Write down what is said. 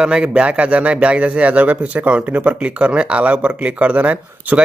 करना है कि बैक आ जाना है। बैक जैसे आ जाओगे फिर से कंटिन्यू पर क्लिक करना है, अलाउ पर क्लिक कर देना है। सो।